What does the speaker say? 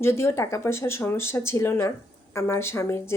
যদিও টাকা পয়সার সমস্যা ছিল না, আমার স্বামীর যে।